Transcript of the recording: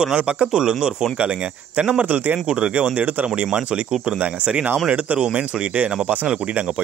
ஒரு நாள் பக்கத்தூர்ல இருந்து ஒரு ஃபோன் காலுங்க. தென்னை மரத்தில் தேன் கூடு இருக்கு, வந்து எடுத்துற முடியுமான்னு சொல்லி கூப்பிட்டுருந்தாங்க. சரி நாமளும் எடுத்துருவோமேன்னு சொல்லிட்டு நம்ம பசங்களை கூட்டிட்டு அங்கே.